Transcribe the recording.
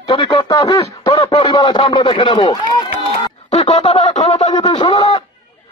যদি করতে আসিস তোর পরিবার আছে, আমরা দেখে নেবো। তুই কত বড় ক্ষমতা যদি শুনে রাখ।